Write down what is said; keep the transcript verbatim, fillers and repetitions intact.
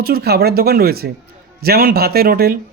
প্রচুর খাবারের দোকান রয়েছে, যেমন ভাতের হোটেল।